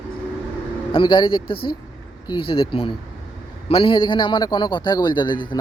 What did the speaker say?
আমি গাড়ি দেখতেছি, কি হয়েছে দেখমনি, মানে এখানে আমার কোনো কথা বলতে দিতেছে না।